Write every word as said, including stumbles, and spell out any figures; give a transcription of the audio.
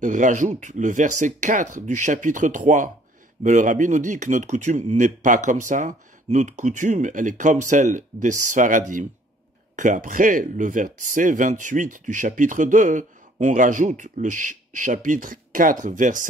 Rajoute le verset quatre du chapitre trois. Mais le rabbi nous dit que notre coutume n'est pas comme ça. Notre coutume, elle est comme celle des Sfaradim, qu'après le verset vingt-huit du chapitre deux, on rajoute le ch- chapitre quatre, verset